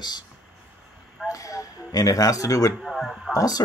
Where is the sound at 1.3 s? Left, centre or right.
Left.